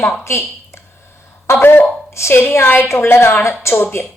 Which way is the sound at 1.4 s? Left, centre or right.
Left.